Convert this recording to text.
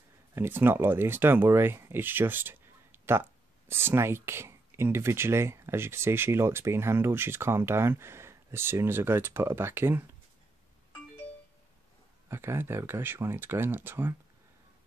And it's not like this, don't worry, it's just that snake individually. As you can see, she likes being handled, she's calmed down as soon as I go to put her back in. Okay, there we go, she wanted to go in that time.